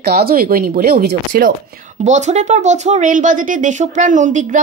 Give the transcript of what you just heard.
কাজও এগোয়নি বলে অভিযোগ ছিল। বছরের পর বছর রেল বাজেটে দেশপ্রাণ নন্দীগ্রাম।